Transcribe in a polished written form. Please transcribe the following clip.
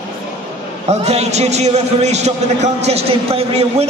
Okay, due to your referee stopping the contest in favour of your winner.